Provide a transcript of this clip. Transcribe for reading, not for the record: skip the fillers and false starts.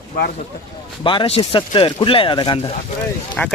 1270. 1270. कुठला आहे दादा कांदा?